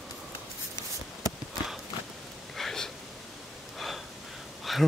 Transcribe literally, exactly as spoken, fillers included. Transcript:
Guys, I don't